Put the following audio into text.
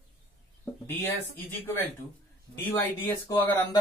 Ds is equal to d by ds को अगर अंदर।